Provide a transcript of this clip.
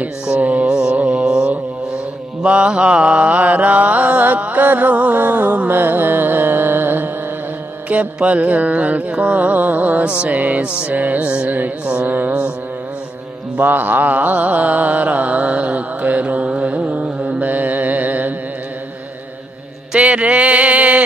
इसको बहारा करूं मैं, के पलकों से इसको बहारा करूं मैं। तेरे।